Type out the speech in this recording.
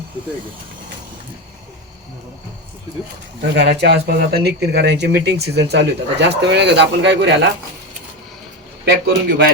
तर घराच्या आसपास आता निघतील, कारण यांचे मीटिंग सीझन चालू आहे. आता जास्त वेळ नाही घेत, आपण काय करू, याला पॅक करून घेऊ बाहेर.